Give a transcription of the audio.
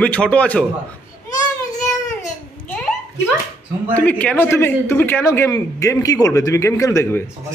তুমি ছোট আছো, তুমি কেন গেম কি করবে? তুমি গেম কেন দেখবে?